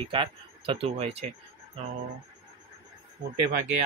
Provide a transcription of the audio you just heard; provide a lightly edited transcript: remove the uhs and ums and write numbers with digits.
વિકાર થતું હોય છે. મોટે ભાગે.